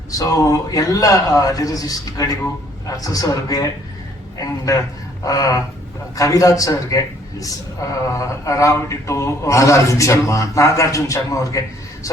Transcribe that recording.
So ಎಲ್ಲ ಲಿರಿಸಿಸ್ಟ್ಗಳಿಗೂ, ಅರಸು ಸರ್ಗೆ and Kaviraj ಸರ್ಗೆ, ರಾವ್ ಡಿಟೋ. ನಾಗಾರ್ಜುನ್ ಶರ್ಮಾ. ನಾಗಾರ್ಜುನ್ ಶರ್ಮಾ ಅವ್ರಿಗೆ. ಸೊ.